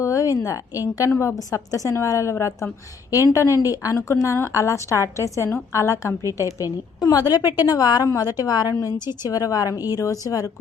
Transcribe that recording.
గోవింద. ఎంకన్న బాబు సప్త శనివారాల వ్రతం ఏంటోనండి అనుకున్నాను, అలా స్టార్ట్ చేశాను, అలా కంప్లీట్ అయిపోయింది. మొదలుపెట్టిన వారం మొదటి వారం నుంచి చివరి వారం ఈ రోజు వరకు.